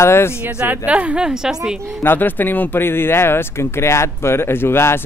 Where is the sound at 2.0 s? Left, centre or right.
Left.